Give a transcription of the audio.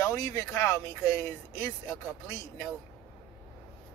Don't even call me, because it's a complete no.